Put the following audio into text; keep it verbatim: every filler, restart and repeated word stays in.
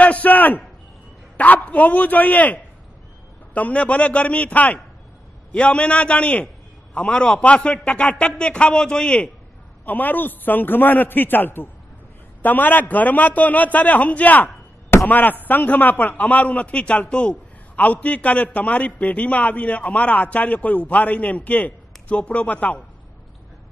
ટપ હોવું જોઈએ. તમને ભલે ગરમી થાય એ અમે ના જાણીએ, અમારો અપાસો ટકાટક દેખાવો જોઈએ. અમારું સંઘમાં નથી ચાલતું, તમારા ઘરમાં તો ન ચાલે સમજ્યા, અમારા સંઘમાં પણ અમારું નથી ચાલતું. આવતીકાલે તમારી પેઢીમાં આવીને અમારા આચાર્ય કોઈ ઊભા રહીને એમ કે ચોપડો બતાવો.